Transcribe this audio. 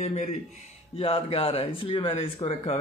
ये मेरी यादगार है, इसलिए मैंने इसको रखा।